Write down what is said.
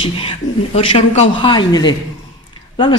Și își aruncau hainele. L-a